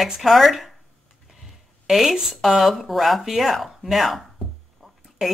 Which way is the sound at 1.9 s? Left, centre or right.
Centre.